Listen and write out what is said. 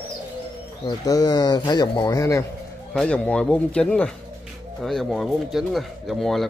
Rồi tới thái dòng mồi ha anh em. Thái dòng mồi 49 nè. Đó, dòng mồi 49 nè, dòng mồi là.